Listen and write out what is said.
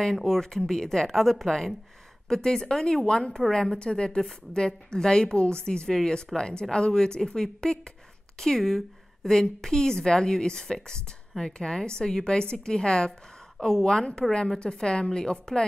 Or it can be that other plane. But there's only one parameter that labels these various planes. In other words, if we pick Q, then P's value is fixed. Okay, so you basically have a one parameter family of planes.